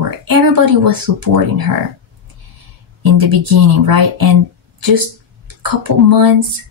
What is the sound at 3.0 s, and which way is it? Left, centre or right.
Speech, right.